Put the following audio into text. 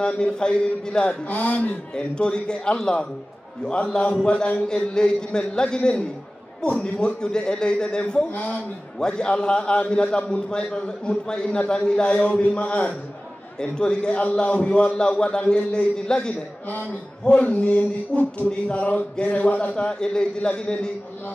من خير البلاد. Amin. En torike Allahu, yo Allahu waɗan en leydi men Lagine ndi ɓurndi moƴƴude e leyɗe ɗen fow. Amin. واجعلها آمنة مطمئنة إلى يوم المعاد. En torike Allahu, yo Allahu waɗan en leydi Lagine. Amin. Holniindi ɓuttundi, hara gere waɗataa e leydi Lagine ndi.